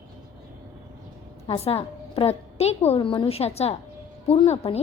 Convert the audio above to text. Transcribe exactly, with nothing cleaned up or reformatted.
असा प्रत्येक मनुष्याचा पूर्णपणे.